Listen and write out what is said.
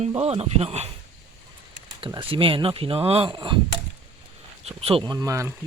บ่เนาะพี่น้อง กันอาซิแมนเนาะพี่น้อง โศกๆมันๆ